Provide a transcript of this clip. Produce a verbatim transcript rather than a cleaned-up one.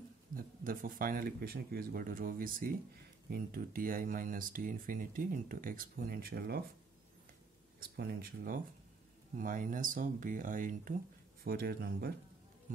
Therefore final equation Q is equal to rho V C into T I minus T infinity into exponential of exponential of minus of B I into Fourier number.